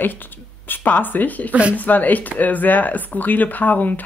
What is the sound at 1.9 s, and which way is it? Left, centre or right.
Speech, left.